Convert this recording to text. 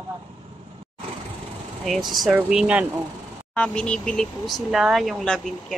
Ayan si Sir Wingan, oh. Binibili po sila yung Labin.